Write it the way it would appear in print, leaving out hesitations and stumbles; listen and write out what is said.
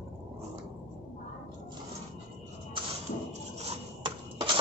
(no speech)